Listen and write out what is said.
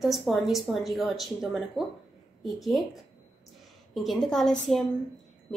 స్పాంజీగా వచ్చిందో మనకు ఈ కేక్. ఇంకెందుకు ఆలస్యం,